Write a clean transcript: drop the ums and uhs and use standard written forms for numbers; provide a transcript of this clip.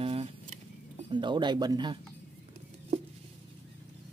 Mình đổ đầy bình ha.